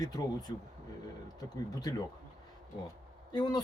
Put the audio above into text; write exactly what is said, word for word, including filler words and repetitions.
Літрову цю е, таку бутильок. О. І воно.